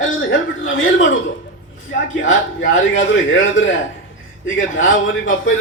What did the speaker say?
ಯಾರಾದ್ರೂ ಹೇಳ್ಬಿಟ್ರೆ ನಾವೇನ್ ಮಾಡುದು? ಯಾಕೆ? ಯಾರಿಗಾದ್ರೂ ಹೇಳಿದ್ರೆ ಈಗ ನಾವು ನಿಮ್ಮ ಅಪ್ಪ.